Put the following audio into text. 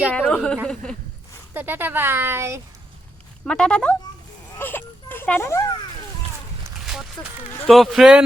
তো tata bye. মা tata দাও, টাটা দাও। তো ফ্রেন্ড।